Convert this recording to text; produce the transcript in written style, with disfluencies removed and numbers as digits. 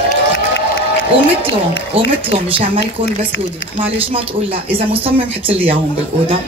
ومثله مشان ما يكون بس لودي، معلش ما تقول لا، إذا مصمم حط لي إياهم بالاوضه.